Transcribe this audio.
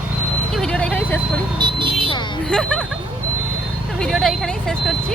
কি ভিডিওটা এখানেই শেষ করি? তো ভিডিওটা এখানেই শেষ করছি।